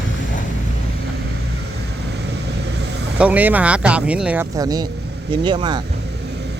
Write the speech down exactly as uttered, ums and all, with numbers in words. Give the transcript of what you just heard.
ตรงนี้มหากาบหินเลยครับ แถวนี้หินเยอะมาก